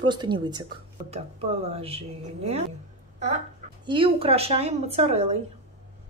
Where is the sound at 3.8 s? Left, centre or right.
Right.